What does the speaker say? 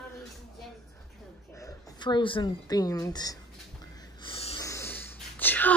Frozen themed.